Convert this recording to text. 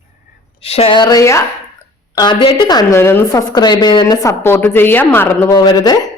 Share ചെയ്യുക. ആദ്യമായിട്ട് കാണുന്നവരൊന്ന് subscribe ചെയ്ത് തന്നെ സപ്പോർട്ട് ചെയ്യുക, മറന്നു പോകരുത്.